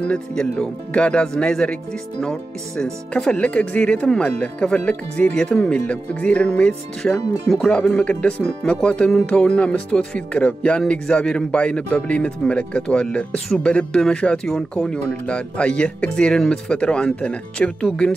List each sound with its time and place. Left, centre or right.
0.0 s speech: centre
15.0 s speech: left